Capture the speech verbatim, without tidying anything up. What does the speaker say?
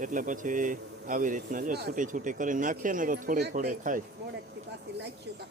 એટલે પછી આવી રીતના જો છૂટી છૂટી કરી નાખીએ ને તો થોડી થોડી ખાય. મોડેકથી પાછી નાખ્યું.